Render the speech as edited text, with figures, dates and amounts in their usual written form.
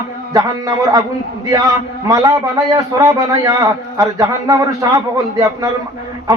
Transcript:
জাহান্নামের আগুন দিয়া মালা বানাইয়া, সরা বানাইয়া, আর জাহান্নামের সাপ হল দিয়া আপনার।